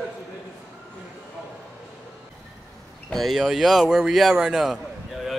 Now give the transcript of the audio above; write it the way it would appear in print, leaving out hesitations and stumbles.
Hey, yo, yo, where we at right now? Yo, yo,